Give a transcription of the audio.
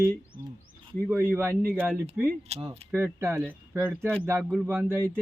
ఇగో ఇవన్నీ కలిపి పెట్టాలి. పెడితే దగ్గులు బంద్ అయితే.